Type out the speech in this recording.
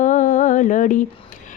લડી.